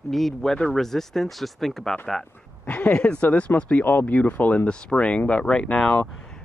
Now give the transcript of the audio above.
Need weather resistance? Just think about that. So this must be all beautiful in the spring, but right now